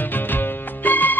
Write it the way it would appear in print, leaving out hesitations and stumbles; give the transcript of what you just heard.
(no speech)